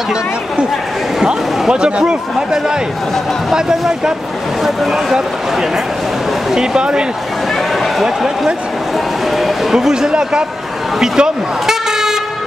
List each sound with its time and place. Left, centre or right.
1.2 s speech: centre
8.0 s speech: centre